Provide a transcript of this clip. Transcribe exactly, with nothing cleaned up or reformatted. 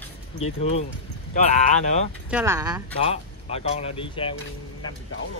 Dễ thương, cho lạ nữa. Cho lạ. Đó, bà con là đi xe năm chục chỗ luôn.